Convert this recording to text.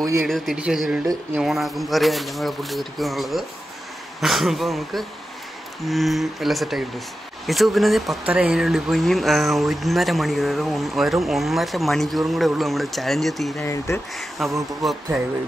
ഊരി എടുത്ത് തിരിച്ച് വെച്ചിട്ടുണ്ട്. ഇനി ഓണാക്കുമ്പോൾ അറിയാം എല്ലാം കൂടെ പൊട്ടി തെറിക്കുമെന്നുള്ളത്. അപ്പോൾ നമുക്ക് എല്ലാം സെറ്റാക്കിയിട്ടുണ്ട്. ഇത് പിന്നെ 10:30 കഴിഞ്ഞിട്ടുണ്ട്. ഇപ്പോൾ ഇനിയും 1.5 മണിക്കൂർ, വെറും 1.5 മണിക്കൂറും കൂടെ ഉള്ളൂ നമ്മുടെ ചലഞ്ച് തീരാനായിട്ട്. അപ്പോൾ ഇപ്പോൾ.